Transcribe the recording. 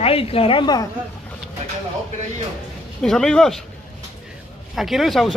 Ay, caramba. Mis amigos, aquí en el Sauzal.